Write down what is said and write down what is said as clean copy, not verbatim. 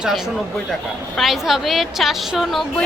490 টাকা। প্রাইস হবে 490।